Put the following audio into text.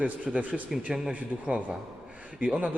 To jest przede wszystkim ciemność duchowa. I ona